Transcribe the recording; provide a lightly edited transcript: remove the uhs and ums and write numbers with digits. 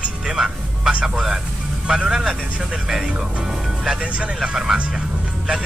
Sistema vas a poder valorar la atención del médico, la atención en la farmacia, la